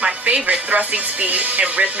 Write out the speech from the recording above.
My favorite thrusting speed and rhythmic.